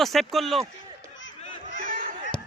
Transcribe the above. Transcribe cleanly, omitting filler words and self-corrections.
Save করলো।